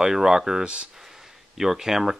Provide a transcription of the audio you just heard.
All your rockers, your camera.